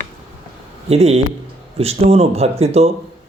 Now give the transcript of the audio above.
ఇది విష్ణువును భక్తితో.